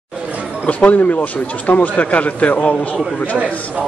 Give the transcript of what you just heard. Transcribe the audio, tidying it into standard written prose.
Gospodine Miloševiću, šta možete da kažete o ovom skupu večeras?